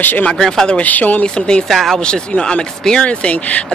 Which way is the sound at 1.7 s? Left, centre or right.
Centre.